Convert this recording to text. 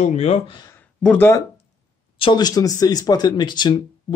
Olmuyor. Burada çalıştığını size ispat etmek için.